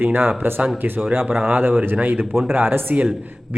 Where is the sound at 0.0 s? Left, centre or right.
Right.